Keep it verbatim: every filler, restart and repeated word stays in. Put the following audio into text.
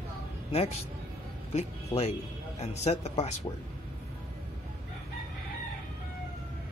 Next, click play and set a password.